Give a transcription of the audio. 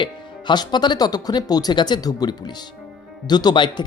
হাসপাতালে ততক্ষণে পৌঁছে গেছে ধূপগুড়ি পুলিশ। দ্রুত বাইক থেকে।